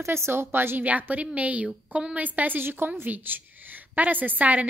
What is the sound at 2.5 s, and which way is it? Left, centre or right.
Speech, right.